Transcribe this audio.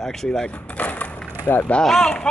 Actually, like that bad.